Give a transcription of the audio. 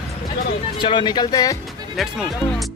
चलो निकलते हैं, let's move.